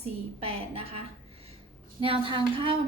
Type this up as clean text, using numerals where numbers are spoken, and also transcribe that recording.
48 นะคะ แนวทางเข้า